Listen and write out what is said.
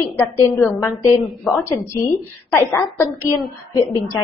Đặt tên đường mang tên Võ Trần Chí tại xã Tân Kiên, huyện Bình Chánh.